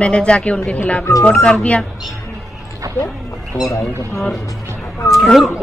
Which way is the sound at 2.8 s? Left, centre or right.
Right.